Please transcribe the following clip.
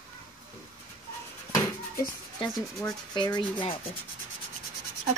This doesn't work very well.